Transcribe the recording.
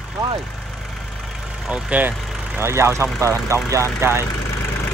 Thôi. Ok, rồi giao xong tờ thành công cho anh trai.